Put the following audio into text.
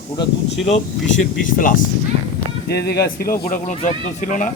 ওটা দুধ ছিল 20-এর 20 প্লাস, যে জায়গায় ছিল গোটা কোনো যত্ন ছিল না।